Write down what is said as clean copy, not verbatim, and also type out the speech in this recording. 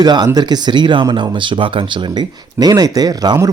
అందరికీ శ్రీరామనవమి శుభాకాంక్షలండి. నేనైతే రాముడు.